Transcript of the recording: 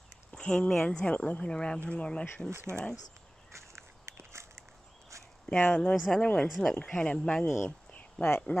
Caveman's out looking around for more mushrooms for us. Now, those other ones look kind of buggy, but